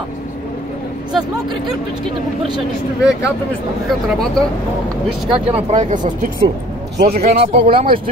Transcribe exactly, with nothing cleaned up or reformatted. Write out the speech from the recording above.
С мокри кърпички да го бърша нещо. Вие като ми спукаха тръбата, вижте как я направиха с тиксо. Сложиха една по-голяма и.